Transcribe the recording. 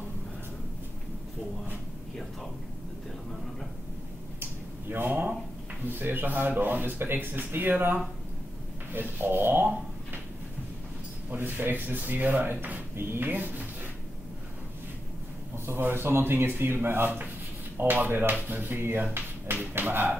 Två heltal delat med varandra. Ja, vi säger så här då. Det ska existera ett A och det ska existera ett B. Och så var det så någonting i stil med att A delat med B är lika med R.